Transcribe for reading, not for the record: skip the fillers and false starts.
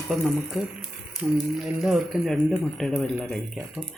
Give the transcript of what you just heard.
അപ്പം നമുക്ക് എല്ലാവർക്കും 2 മുട്ടയുടെ വെള്ള കഴിക്കാം. അപ്പം.